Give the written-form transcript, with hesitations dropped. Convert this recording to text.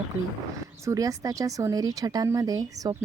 मोकळी. सूर्यास्ताच्या सोनेरी छटांमध्ये स्वप्न.